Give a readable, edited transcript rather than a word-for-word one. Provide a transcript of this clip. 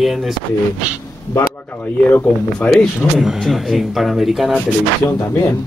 Barba Caballero con Mufarech, ¿no? En Panamericana Televisión también.